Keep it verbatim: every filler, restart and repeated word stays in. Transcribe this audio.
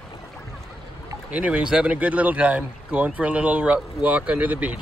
Anyways, having a good little time, going for a little walk under the beach.